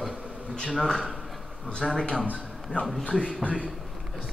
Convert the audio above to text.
Beetje naar zijn kant. Ja, nu terug, terug.